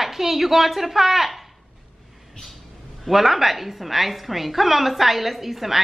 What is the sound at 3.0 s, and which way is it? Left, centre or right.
A woman's voice, centre.